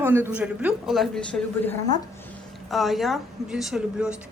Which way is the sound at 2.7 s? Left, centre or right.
Centre.